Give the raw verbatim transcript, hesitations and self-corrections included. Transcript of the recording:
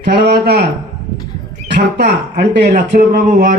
తర్వాత కర్త అంటే లక్షణ ప్రభు వారి.